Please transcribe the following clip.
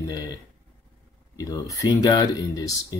fingered in this.